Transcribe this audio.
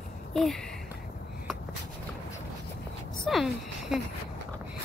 Yeah. So.